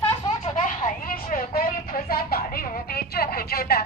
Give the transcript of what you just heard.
它所指的含义是观音菩萨法力无边，救苦救难。